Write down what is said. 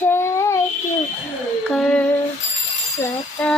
क्यों कर।